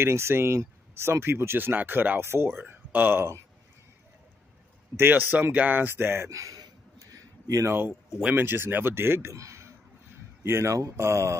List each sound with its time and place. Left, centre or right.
0.0 s speech: right
4.9 s speech: right
6.3 s speech: right
7.0 s a sound: right
7.6 s speech: right
9.3 s speech: right